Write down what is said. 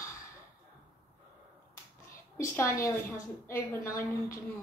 This guy nearly has over 900.